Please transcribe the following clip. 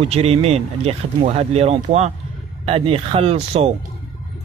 المجرمين اللي خدموا هاد les ronds-points ان يخلصوا.